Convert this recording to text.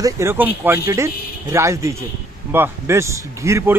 এরকম কোয়ান্টিটির রাইস দিয়েছে, বাহ, বেশ ঘির।